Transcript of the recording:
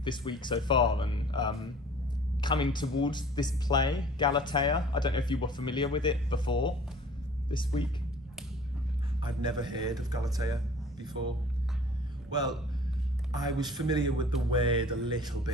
This week so far, and coming towards this play, Galatea. I don't know if you were familiar with it before this week. I'd never heard of Galatea before. Well, I was familiar with the word a little bit.